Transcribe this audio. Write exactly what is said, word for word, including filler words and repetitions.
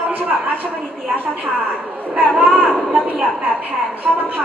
ฉบับราชบัณฑิตยสถาน แปลว่า ระเบียบแบบแผนข้อบังคับ